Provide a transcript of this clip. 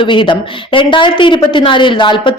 വിഹിതം 2024-ൽ.